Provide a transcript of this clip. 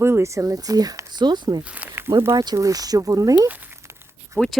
Дивилися на ці сосни, ми бачили, що вони почали.